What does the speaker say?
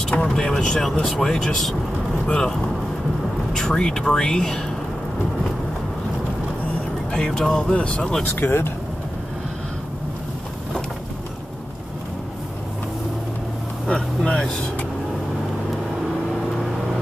Storm damage down this way, just a bit of tree debris. And they repaved all this. That looks good. Huh, nice.